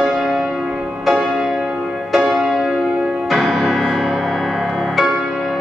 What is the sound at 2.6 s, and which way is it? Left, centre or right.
Music, centre.